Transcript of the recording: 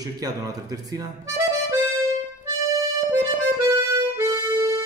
Cerchiato un'altra terzina.